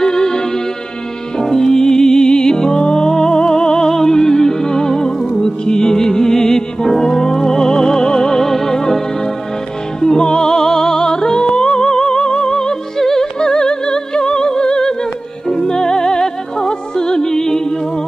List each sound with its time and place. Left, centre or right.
0.0 s music: centre
1.4 s music: centre